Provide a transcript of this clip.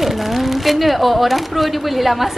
Lah. Kena, oh, orang pro dia boleh lah masak.